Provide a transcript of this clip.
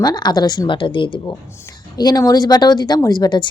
আদা রসুন বাটা দিয়ে দেবো। এখানে মরিচ বাটাও দিতাম, মরিচ বাটা।